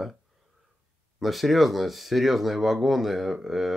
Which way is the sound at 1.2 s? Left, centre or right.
Centre.